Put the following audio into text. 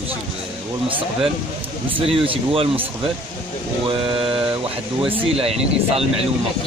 هو المستقبل بالنسبة لي، يوتيوب هو المستقبل وواحد الوسيلة يعني لايصال المعلومة.